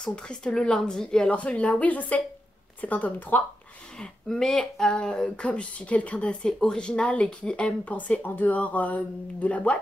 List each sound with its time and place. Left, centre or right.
0.0 s a woman's voice: left
1.3 s speech: left
4.3 s a woman's voice: centre
5.2 s speech: left
7.9 s speech: left